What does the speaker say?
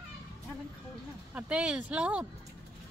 អានឹងខូចណា អត់ទេស្លូត។